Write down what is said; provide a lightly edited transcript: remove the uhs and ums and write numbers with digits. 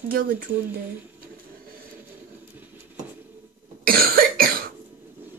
공격은 좋은데.